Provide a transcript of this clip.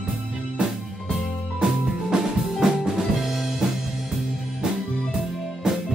(no speech)